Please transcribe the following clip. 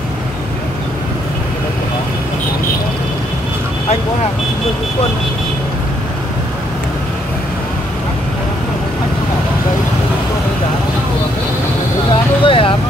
Anh có hàng 90 Quân. Giá nó rẻ.